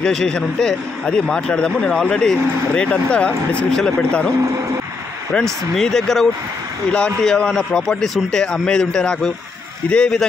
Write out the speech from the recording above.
Negotiation ఉంటే అది మాట్లాడదాము. నేను ఆల్రెడీ రేట్ అంతా డిస్క్రిప్షన్లో పెడతాను. ఫ్రెండ్స్, మీ దగ్గర ఇలాంటి ఏమైనా ప్రాపర్టీస్ ఉంటే, అమ్మేది ఉంటే నాకు ఇదే విధంగా.